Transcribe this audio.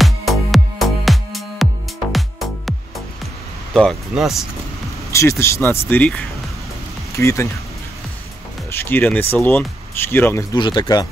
Так, в нас чистий 16 рік, квітень, шкіряний салон, шкіра в них дуже така.